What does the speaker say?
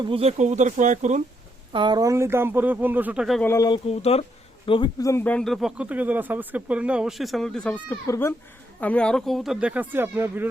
বুঝে কবুতর ক্রয় করুন। আর অনলি দাম পড়বে 1500 টাকা গলা লাল কবুতর। রফিক পিজন ব্র্যান্ডের পক্ষ থেকে যারা সাবস্ক্রাইব করেন না, অবশ্যই চ্যানেলটি সাবস্ক্রাইব করবেন। আমি আরও কবুতর দেখাচ্ছি, আপনারা ভিডিও।